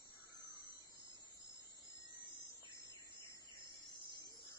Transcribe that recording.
(no speech)